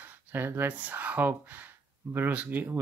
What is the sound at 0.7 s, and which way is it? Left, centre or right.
Speech, right.